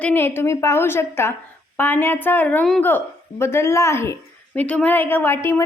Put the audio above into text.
तुम्ही पाहू शकता पाण्याचा रंग बदलला आहे. मी तुम्हाला एका वाटीमध्ये.